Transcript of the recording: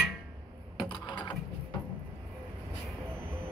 (no speech)